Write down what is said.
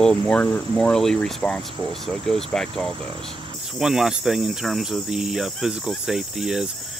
More morally responsible. So it goes back to all those. One last thing in terms of the physical safety is